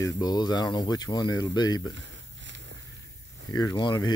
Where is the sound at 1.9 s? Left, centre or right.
Right.